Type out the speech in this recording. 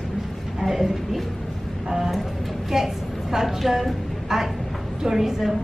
Executive, CATS Cultural Art Tourism.